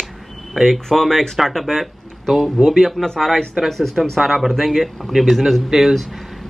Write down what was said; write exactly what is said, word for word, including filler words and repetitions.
एक फर्म है, एक स्टार्टअप है, तो वो भी अपना सारा इस तरह सिस्टम सारा भर देंगे, अपनी बिजनेस डिटेल्स।